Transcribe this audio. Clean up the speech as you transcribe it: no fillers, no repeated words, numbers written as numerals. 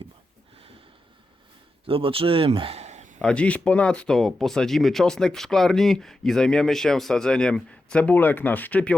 Zobaczymy. A dziś ponadto posadzimy czosnek w szklarni i zajmiemy się sadzeniem cebulek na szczypior.